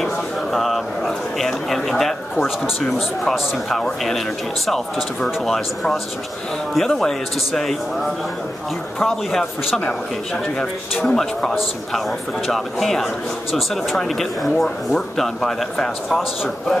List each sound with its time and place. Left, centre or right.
0.0 s a sound: centre
4.6 s speech: centre
11.1 s a man's voice: centre